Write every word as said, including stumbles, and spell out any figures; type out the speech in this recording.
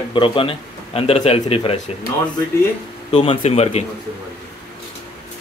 Broken है, अंदर से L C D fresh है। Non P T A. Two month SIM working.